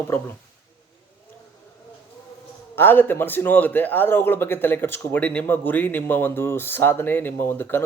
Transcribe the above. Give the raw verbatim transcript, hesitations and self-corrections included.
Problem ಆಗುತ್ತೆ, ಮನಸ್ಸಿಗೆ ನೋವಾಗುತ್ತೆ. ಆದರೆ ಅವುಗಳ ಬಗ್ಗೆ ತಲೆ ಕೆಡಿಸ್ಕೋಬೇಡಿ. ನಿಮ್ಮ ಗುರಿ, ನಿಮ್ಮ ಒಂದು ಸಾಧನೆ, ನಿಮ್ಮ ಒಂದು ಕನಸು.